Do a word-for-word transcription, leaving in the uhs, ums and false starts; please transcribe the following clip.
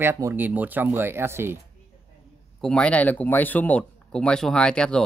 ét một nghìn một trăm mười S. Cục máy này là cục máy số một, cục máy số hai test rồi.